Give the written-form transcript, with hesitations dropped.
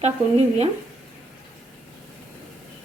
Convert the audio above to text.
टाकून घेऊया.